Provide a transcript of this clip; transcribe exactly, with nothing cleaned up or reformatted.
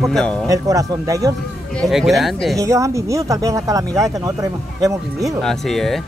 No. Porque el corazón de ellos es, es grande. Y ellos han vivido tal vez las calamidades que nosotros hemos, hemos vivido. Así es.